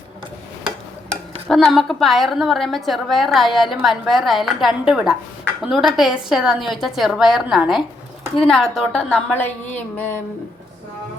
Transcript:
ഇപ്പം നമുക്ക് പയറെന്ന് പറയുമ്പോൾ ചെറുപയറായാലും വൻപയറായാലും രണ്ട് വിടാം. ഒന്നുകൂടെ ടേസ്റ്റ് ഏതാണെന്ന് ചോദിച്ചാൽ ചെറുപയറിനാണേ. ഇതിനകത്തോട്ട് നമ്മൾ ഈ